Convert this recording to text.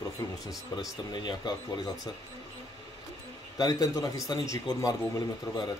Profil, musím si podívat, jestli tam není nějaká aktualizace. Tady tento nachystaný G-code má 2 mm red.